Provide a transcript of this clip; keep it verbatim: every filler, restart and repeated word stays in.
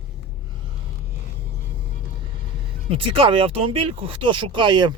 Ну, цікавий автомобіль, хто шукає.